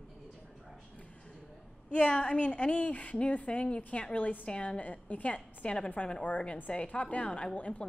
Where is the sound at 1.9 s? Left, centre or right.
Left.